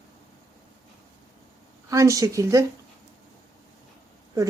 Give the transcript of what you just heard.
Aynı şekilde.